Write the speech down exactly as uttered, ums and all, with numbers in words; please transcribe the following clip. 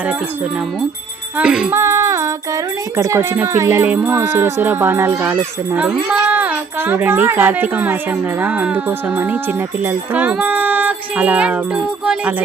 హారతిస్తున్నాము. ఇక్కడికి వచ్చిన పిల్లలేమో సురసుర బాణాలు కాలుస్తున్నారు. చూడండి, కార్తీక మాసం కదా, అందుకోసమని చిన్నపిల్లలతో అలా అలా.